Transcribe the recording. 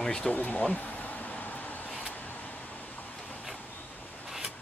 Fange ich da oben an.